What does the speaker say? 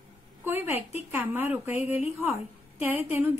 કોઈ વ્યક્તિ કામમાં રોકાઈ ગયેલી હોય ત્યારે તેનું